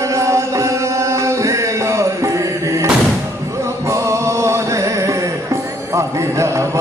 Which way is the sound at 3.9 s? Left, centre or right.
Right.